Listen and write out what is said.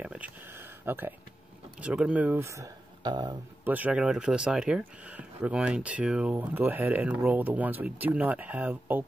Damage. Okay, so we're going to move Blitz Dragonoid to the side here. We're going to go ahead and roll the ones we do not have open.